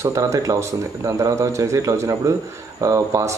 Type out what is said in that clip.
So తర్వాత ఇట్లా వస్తుంది. దాని తర్వాత వచ్చేసి ఇట్లా వచ్చినప్పుడు.